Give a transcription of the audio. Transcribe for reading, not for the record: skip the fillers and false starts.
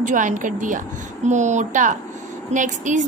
Join कर दिया, मोटा। Next is.